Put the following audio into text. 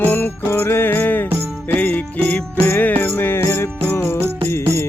এমন করে এই কি প্রেমের প্রতি।